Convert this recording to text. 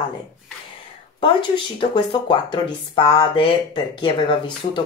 Poi c'è uscito questo 4 di spade, per chi aveva vissuto.